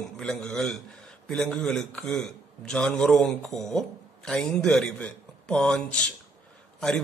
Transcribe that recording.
விலங்குகள், விலங்குகளுக்கு ஜான்வரோன் கோ ஐந்து அறிவு, பாஞ்ச்.